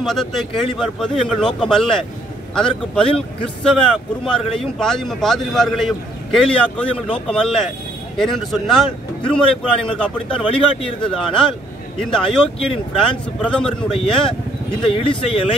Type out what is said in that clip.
மதத்தை கேலி பார்ப்பது எங்கள் நோக்கம் அல்ல. அதற்கு பதில் கிறிஸ்தவ குருமார்களையும் பாதிரிமார்களையும் கேலியாக்குவது எங்கள் நோக்கம் அல்ல. ஏனென்று சொன்னால் திருமறை குர்ஆன் எங்களுக்கு அப்படித்தான் வழிகாட்டி இருக்கிறது. ஆனால் இந்த அயோக்கியனின் பிரான்ஸ் பிரதமரினுடைய இந்த இழி செயலை.